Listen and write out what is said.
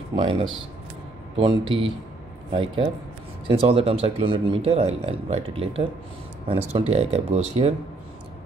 Minus 20 I cap. Since all the terms are kilonewton meter, I'll write it later. Minus 20 I cap goes here.